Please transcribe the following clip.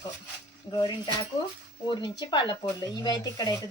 గోరింటాకు, ఊరి నుంచి పళ్ళపూర్లు ఇవైతే ఇక్కడైతే.